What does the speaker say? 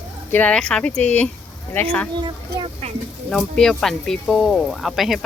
กินอะไรคะพี่จีกินอะไรคะ นมเปรี้ยวปั่น นมเปรี้ยวปั่นปีโป้ เอาไปให้